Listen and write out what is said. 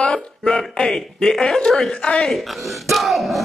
Left, you have 8. The answer is 8. Boom!